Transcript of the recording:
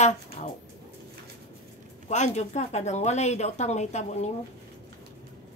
Aw. Kuan jud ka kanang walay daotang mahitabo nimo.